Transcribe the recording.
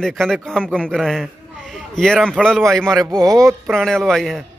देखा दे काम कम करे हैं। ये रामफल हलवाई हमारे बहुत पुराने हलवाई हैं।